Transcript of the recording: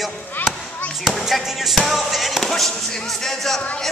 So you're protecting yourself, and he pushes and he stands up.